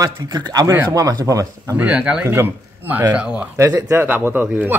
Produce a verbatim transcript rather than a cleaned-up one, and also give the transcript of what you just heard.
Mas, ambil Iya. semua, Mas, coba, Mas. Ambil. Iya, kalau ini genggam. Masya Allah. Saya, saya tak foto gitu.